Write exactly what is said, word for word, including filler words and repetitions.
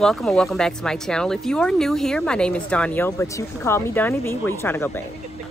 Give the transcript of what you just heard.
Welcome or welcome back to my channel. If you are new here, my name is Donielle, but you can call me Donnie B. Where you trying to go, babe?